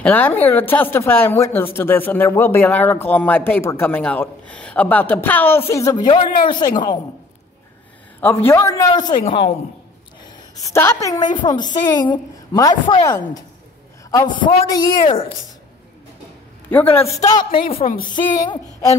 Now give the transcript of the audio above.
And I'm here to testify and witness to this, and there will be an article on my paper coming out about the policies of your nursing home. Of your nursing home. Stopping me from seeing my friend of 40 years. You're going to stop me from seeing and